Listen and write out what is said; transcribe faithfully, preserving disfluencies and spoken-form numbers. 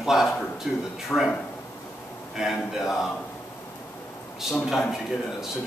Plaster to the trim. And uh, sometimes you get in a situation.